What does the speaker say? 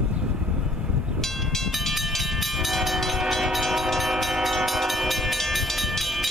(no speech)